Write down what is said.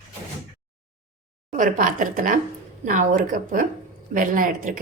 ஒரு பாத்திரத்தில் நான் ஒரு கப்பு வெல்லம் எடுத்திருக்கேன்.